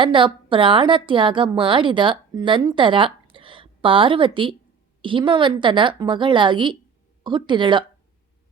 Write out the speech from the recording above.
ತನ್ನ ಪ್ರಾಣ ತ್ಯಾಗ ಮಾಡಿದ ನಂತರ ಪಾರ್ವತಿ ಹಿಮವಂತನ ಮಗಳಾಗಿ ಹುಟ್ಟಿದಳು.